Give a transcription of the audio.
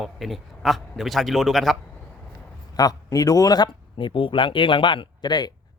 ไอ้นี่อ่ะเดี๋ยวไปชั่งกิโลดูกันครับ เอานี่ดูนะครับ นี่ปลูกหลังเองหลังบ้านจะได้